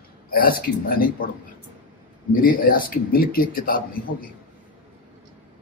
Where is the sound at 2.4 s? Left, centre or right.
Left.